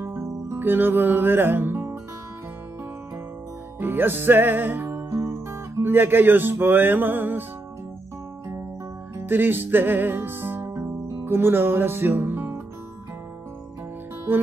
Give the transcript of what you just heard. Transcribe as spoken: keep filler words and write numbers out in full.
Que no volverán. Y ya sé de aquellos poemas tristes como una oración.